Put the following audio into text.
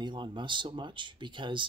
Elon Musk so much? Because